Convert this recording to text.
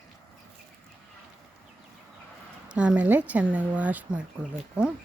ಆಮೇಲೆ ಚೆನ್ನಾಗಿ ವಾಶ್ ಮಾಡ್ಕೊಳ್ಬೇಕು.